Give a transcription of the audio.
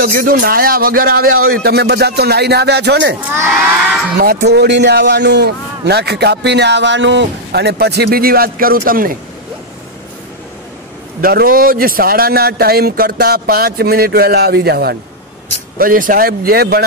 તો કીધું નાયા વગર આવ્યા હોય. તમે બધા તો નાઈને આવ્યા છો ને? માથું ઓળીને આવવાનું, નખ કાપીને આવવાનું. અને પછી બીજી વાત કરું તમને, દરરોજ શાળાના ટાઈમ કરતા 5 મિનિટ વહેલા આવી જવાનું. પછી સાહેબ જે ભણા.